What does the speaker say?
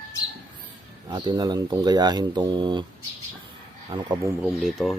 Atin na lang itong gayahin tong ano kabumrum dito.